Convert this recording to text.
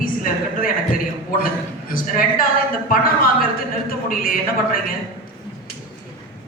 இருக்குன்றது எனக்கு தெரியும், ஒண்ணு. ரெண்டாவது, இந்த பணம் வாங்குறது நிறுத்த முடியலையே, என்ன பண்றீங்க?